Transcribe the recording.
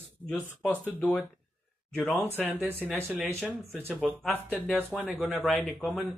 You're supposed to do it your own sentence in isolation. For example, after this one, I'm gonna write the common.